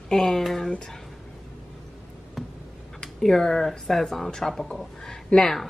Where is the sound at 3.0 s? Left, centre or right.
Centre.